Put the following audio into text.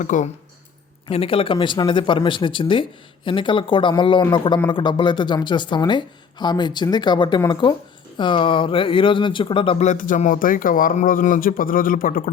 మనకు ఎన్నికల కమిషన్ అనేది పర్మిషన్ ఇచ్చింది. ఎన్నికల కోడ్ అమల్లో ఉన్నా కూడా మనకు డబ్బులు అయితే జమ చేస్తామని హామీ ఇచ్చింది. కాబట్టి మనకు ఈ రోజు నుంచి కూడా డబ్బులు అయితే జమ అవుతాయి. ఇక వారం రోజుల నుంచి 10 రోజుల పాటు కూడా.